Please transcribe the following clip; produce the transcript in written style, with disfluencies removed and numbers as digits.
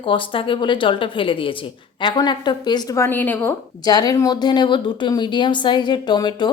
কষ থাকে বলে জলটা ফেলে দিয়েছি। এখন একটা পেস্ট বানিয়ে নেব। জারের মধ্যে নেব দুটো মিডিয়াম সাইজের টমেটো।